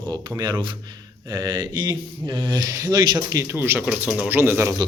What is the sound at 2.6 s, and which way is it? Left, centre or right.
Speech, right.